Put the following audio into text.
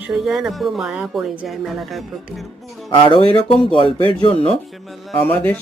হয়ে যায় না, পুরো মায়া পড়ে যায় মেলাটার প্রতি। আরও এরকম গল্পের জন্য আমাদের।